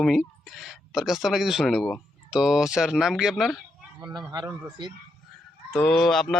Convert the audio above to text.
জমি, তার কাছ থেকে আমরা কিছু শুনে নেব। তো স্যার, নাম কি আপনার? আমার নাম হারুন রশিদ। তো আপনার।